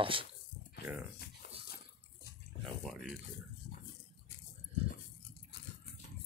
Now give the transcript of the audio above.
Yeah. How about you?